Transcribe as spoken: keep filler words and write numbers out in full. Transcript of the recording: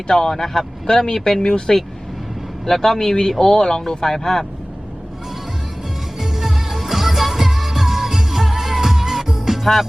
จอนะครับ ก็จะมีเป็น music แล้วก็มีวิดีโอลองดูไฟล์ภาพ ภาพ